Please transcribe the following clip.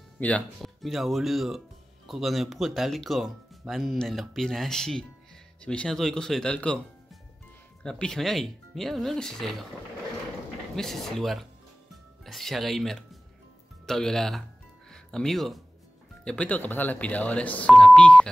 Mirá, mirá, boludo. Cuando me pongo talco, van en los pies allí. Se me llena todo el coso de talco. Una pija, mirá ahí. Mirá, mirá qué es ese ahí abajo. Mirá ese lugar. La silla gamer. Toda violada. Amigo, después tengo que pasar la aspiradora, es una pija.